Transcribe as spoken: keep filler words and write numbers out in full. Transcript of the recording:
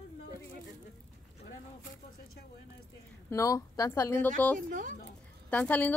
Ahora no fue cosecha buena este año. No, están saliendo todos. No. Están saliendo.